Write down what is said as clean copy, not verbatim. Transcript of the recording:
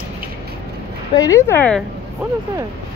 Babe, these are, what is this?